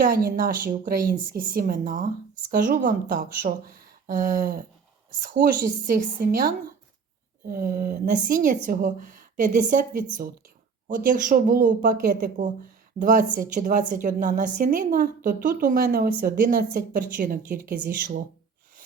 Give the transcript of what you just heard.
Звичайні наші українські сімена. Скажу вам так, що схожість цих семян, насіння цього 50%. От якщо було у пакетику 20 чи 21 насінина, то тут у мене ось 11 перчинок тільки зійшло.